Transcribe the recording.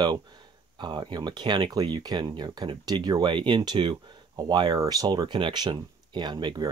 So, mechanically you can kind of dig your way into a wire or solder connection and make very